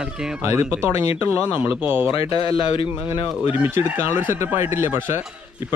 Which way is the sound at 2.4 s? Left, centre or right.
Left.